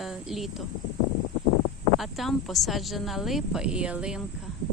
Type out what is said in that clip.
Літо. А там посаджена липа і ялинка.